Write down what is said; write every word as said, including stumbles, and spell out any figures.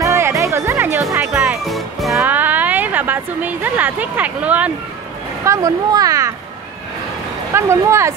Ơi, ở đây có rất là nhiều thạch này. Đấy, và bạn Sumi rất là thích thạch luôn. Con muốn mua à? Con muốn mua à?